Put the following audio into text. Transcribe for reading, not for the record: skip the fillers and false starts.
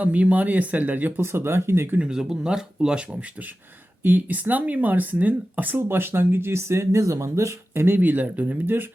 Mimari eserler yapılsa da yine günümüze bunlar ulaşmamıştır. İslam mimarisinin asıl başlangıcı ise ne zamandır? Emeviler dönemidir.